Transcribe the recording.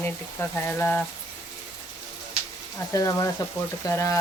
टिक्का खायला. असंच आम्हाला सपोर्ट करा.